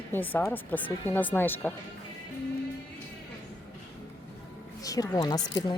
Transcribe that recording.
Зараз присутні на знижках. Червона спідниця.